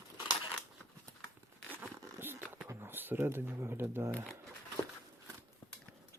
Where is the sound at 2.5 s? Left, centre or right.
Right.